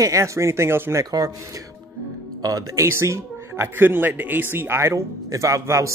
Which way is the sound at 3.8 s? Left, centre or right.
Right.